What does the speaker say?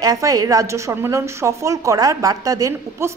FI রাজ্য সম্মেলন সফল করার বার্তা দেন।